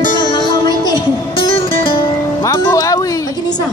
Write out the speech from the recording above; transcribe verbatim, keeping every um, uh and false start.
Mabuk Awi. Bagi Nisa.